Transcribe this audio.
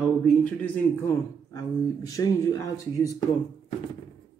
I will be introducing gum. I will be showing you how to use gum.